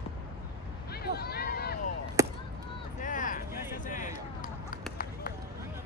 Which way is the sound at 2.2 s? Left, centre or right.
Centre.